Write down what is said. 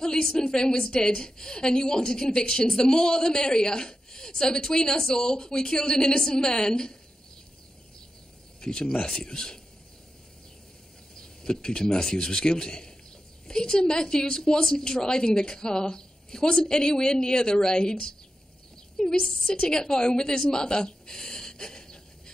Policeman friend was dead, and you wanted convictions. The more the merrier. So between us all, we killed an innocent man. Peter Matthews? But Peter Matthews was guilty. Peter Matthews wasn't driving the car. He wasn't anywhere near the raid. He was sitting at home with his mother.